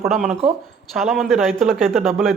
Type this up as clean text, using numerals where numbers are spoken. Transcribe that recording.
కూడా మనకు చాలామంది రైతులకైతే డబ్బులు.